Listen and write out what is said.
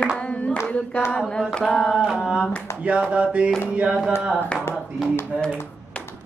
मंजिल का नशा, यादा तेरी यादा आती है।